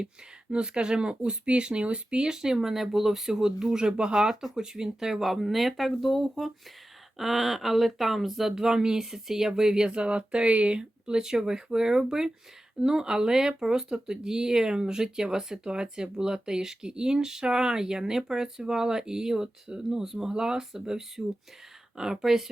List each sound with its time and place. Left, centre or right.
0.5 s speech: right
2.2 s speech: centre
9.9 s speech: right; by 22.4 s centre